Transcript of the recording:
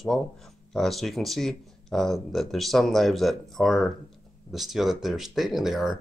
Well. So you can see that there's some knives that are the steel that they're stating they are.